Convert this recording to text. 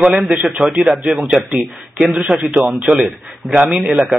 বলেন, দেশের 6টি রাজ্য এবং 4টি কেন্দ্রশাসিত অঞ্চলের গ্রামীণ এলাকার।